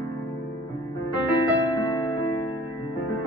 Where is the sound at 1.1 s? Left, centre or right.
Centre.